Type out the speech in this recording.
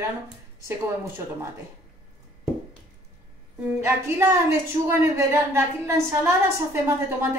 Verano se come mucho tomate. Aquí la lechuga en el verano, aquí la ensalada se hace más de tomate.